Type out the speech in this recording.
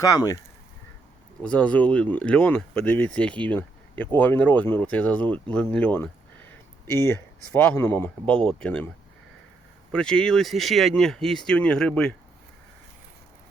Ками зозулин льон, подивіться, який він, якого він розміру, цей зозулин льон. І сфагнумом болотяним. Причаїлися ще одні їстівні гриби.